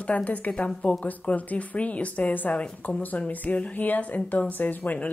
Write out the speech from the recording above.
Importante es que tampoco es cruelty free y ustedes saben cómo son mis ideologías, entonces bueno,